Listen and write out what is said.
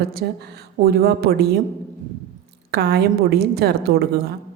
കുറച്ച് ഉലുവാപ്പൊടിയും കായം പൊടിയും ചേർത്ത് കൊടുക്കുക.